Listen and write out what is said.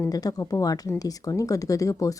తర్వాత ఒక కప్పు వాటర్ని తీసుకొని కొద్ది కొద్దిగా పోసుకొని.